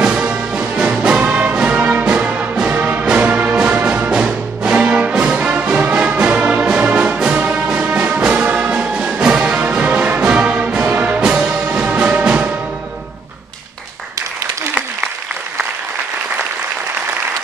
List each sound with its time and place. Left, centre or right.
0.2 s music: centre